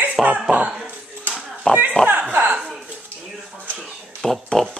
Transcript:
Bop, bop. Bop, bop. Bop, bop.